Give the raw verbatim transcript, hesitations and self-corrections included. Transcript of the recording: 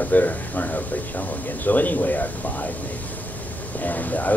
I better learn how to play cello again. So anyway, I applied, and, they, and I.